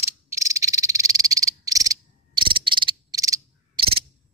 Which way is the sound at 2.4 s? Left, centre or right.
Centre.